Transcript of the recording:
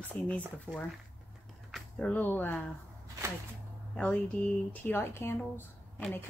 I've seen these before. They're little like LED tea light candles, and they come